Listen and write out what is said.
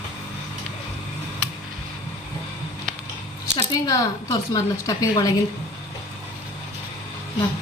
Stuffing ತೋರ್ಸು ಮೊದ್ಲು, stuffing ಒಳಗಿಂದ.